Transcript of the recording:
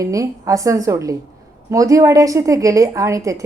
आसन सोडले. मोदीवाड्याशी ते गेले आणि तेथे.